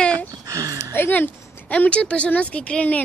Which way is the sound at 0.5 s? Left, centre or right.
Right.